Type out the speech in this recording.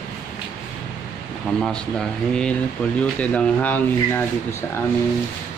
Nakamask dahil polluted ang hangin na dito sa amin.